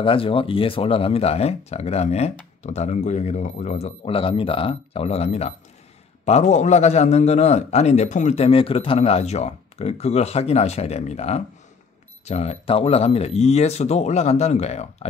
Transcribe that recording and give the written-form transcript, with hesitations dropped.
올라가죠. 2에서 올라갑니다. 자, 그 다음에 또 다른 구역에도 올라갑니다. 자, 올라갑니다. 바로 올라가지 않는 거는 안에 내포물 때문에 그렇다는 거 아시죠? 그걸 확인하셔야 됩니다. 자, 다 올라갑니다. 2에서도 올라간다는 거예요.